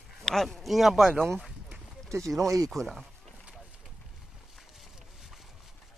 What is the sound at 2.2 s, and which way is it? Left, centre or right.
Speech, right.